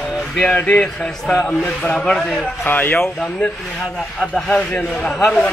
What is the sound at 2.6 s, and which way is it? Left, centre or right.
Speech, left.